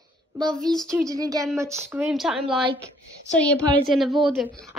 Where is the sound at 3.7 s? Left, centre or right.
Centre.